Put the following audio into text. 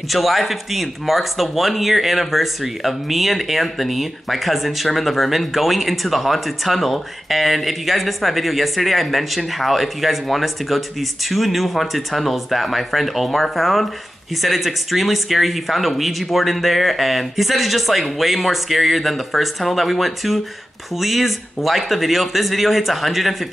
July 15th marks the 1 year anniversary of me and Anthony, my cousin Sherman the Vermin, going into the haunted tunnel. And if you guys missed my video yesterday, I mentioned how if you guys want us to go to these two new haunted tunnels that my friend Omar found, he said it's extremely scary. He found a Ouija board in there, and he said it's just like way more scarier than the first tunnel that we went to. Please like the video. If this video hits 150